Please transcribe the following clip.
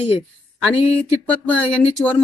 नाहीये आणि कितपत यांनी चोर.